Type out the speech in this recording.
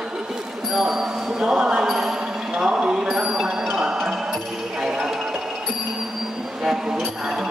คุณร้องอะไรเนี่ย ร้องดีนะครับมาให้หน่อย ใครครับ แกคุณพิธา